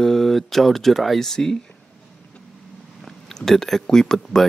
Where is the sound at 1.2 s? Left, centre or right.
Centre.